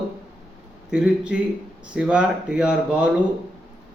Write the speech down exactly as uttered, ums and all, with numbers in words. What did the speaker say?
Tiruchi Siva, TR Balu.